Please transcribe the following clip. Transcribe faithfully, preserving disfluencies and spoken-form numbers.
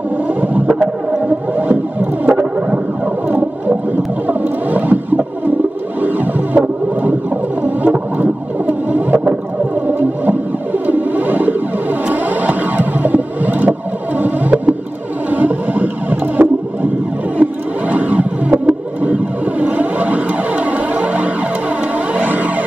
(no speech)